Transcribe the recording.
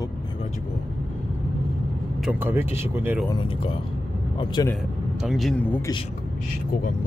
해가지고 좀 가볍게 싣고 내려오니까 앞전에 당진 무겁게 싣고 간.